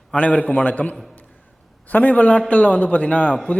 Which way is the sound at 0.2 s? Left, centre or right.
Left.